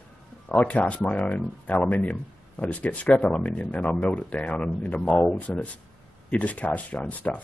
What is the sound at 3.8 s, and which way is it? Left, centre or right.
Speech, centre.